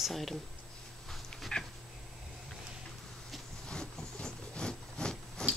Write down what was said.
Item.